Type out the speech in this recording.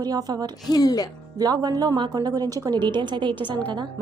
Of our hill. Vlog 1లో మా కొండ గురించి కొన్ని డీటెయిల్స్ అయితే ఇచ్చేసాను కదా.